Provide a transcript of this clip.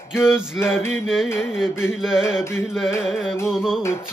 Gözlerini bile bile unut.